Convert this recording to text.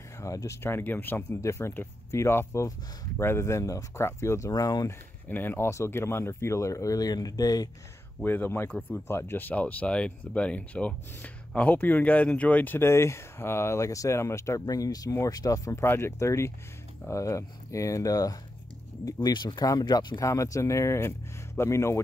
Just trying to give them something different to feed off of rather than the crop fields around, and then also get them on their feet a little earlier in the day with a micro food plot just outside the bedding. So I hope you guys enjoyed today. Like I said, I'm going to start bringing you some more stuff from Project 30, and leave some comment, drop some comments in there, and let me know what